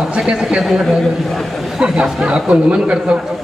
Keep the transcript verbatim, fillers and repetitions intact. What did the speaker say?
आपसे कैसे कह दूंगा ड्राइवर, आपको नमन करता हूँ।